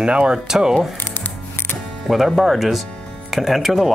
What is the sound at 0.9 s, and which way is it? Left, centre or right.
Scissors, left.